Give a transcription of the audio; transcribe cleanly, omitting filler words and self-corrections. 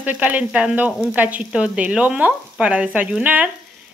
Estoy calentando un cachito de lomo para desayunar.